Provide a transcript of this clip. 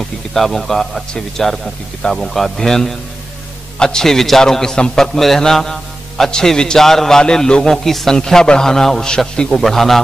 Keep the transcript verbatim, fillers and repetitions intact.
की किताबों का, अच्छे विचारकों की किताबों का अध्ययन, अच्छे विचारों के संपर्क में रहना, अच्छे विचार वाले लोगों की संख्या बढ़ाना, उस शक्ति को बढ़ाना।